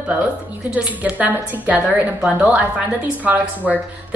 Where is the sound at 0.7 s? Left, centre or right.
Centre.